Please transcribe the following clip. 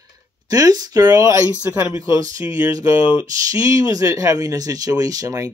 This girl I used to kind of be close to years ago, she was having a situation like